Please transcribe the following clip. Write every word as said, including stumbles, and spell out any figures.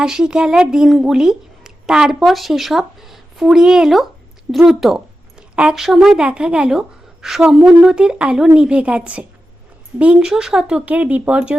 হাসি খেলার দিনগুলি, তারপর সেসব ফুরিয়ে এলো দ্রুত। এক সময় দেখা গেল সমুন্নতির আলো নিভে গেছে। বিংশ শতকের বিপর্যয়।